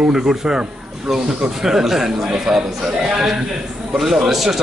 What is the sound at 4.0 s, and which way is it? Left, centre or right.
Speech, centre.